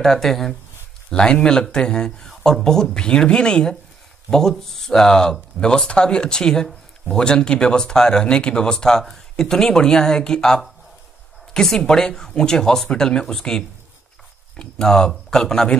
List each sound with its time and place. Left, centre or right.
0.0 s speech: centre
1.1 s speech: centre